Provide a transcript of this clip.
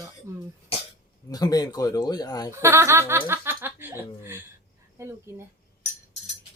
อืม แม่นข่อยโดยอายคนเลย ให้ลูกกินนะ